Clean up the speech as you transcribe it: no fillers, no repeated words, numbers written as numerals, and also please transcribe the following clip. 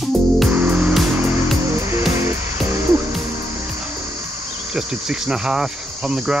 Just did 6.5 on the